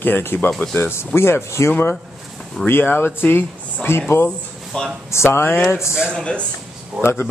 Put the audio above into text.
Can't keep up with this. We have humor, reality, science, people, fun, science. On this. Dr.